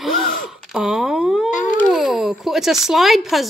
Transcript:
Oh, cool. It's a slide puzzle.